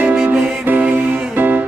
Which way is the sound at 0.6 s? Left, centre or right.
Right.